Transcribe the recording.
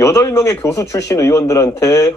8명의 교수 출신 의원들한테.